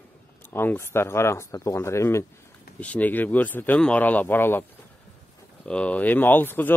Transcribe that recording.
Ангустар, караңыздар, туугандар. Эми мен ичине кирип көрсөтөм, аралап аралап. Эми алыскы жок.